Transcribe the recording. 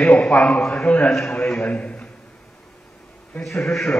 没有花木，它仍然成为园林。这确实是。